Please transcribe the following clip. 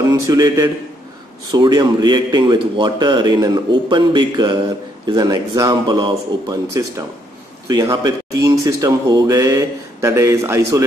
Insulated. Sodium reacting with water in an open beaker is an example of open system. तो यहाँ पे तीन system हो गए, that is isolated.